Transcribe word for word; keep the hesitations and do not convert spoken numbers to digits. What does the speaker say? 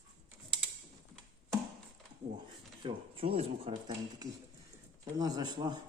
О, все, чули звук характерний такий? Це в нас зайшла.